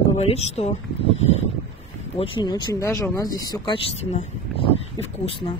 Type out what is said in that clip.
Говорит, что очень-очень даже у нас здесь все качественно и вкусно.